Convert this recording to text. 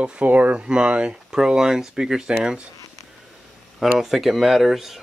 For my Proline speaker stands, I don't think it matters.